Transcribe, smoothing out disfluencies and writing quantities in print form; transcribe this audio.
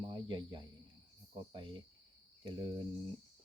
ไม้ใหญ่ๆนะแล้วก็ไป เจริญ